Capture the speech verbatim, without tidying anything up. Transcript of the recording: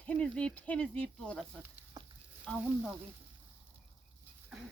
Temizleyip temizleyip doğrasın. Aa, bunu da alayım.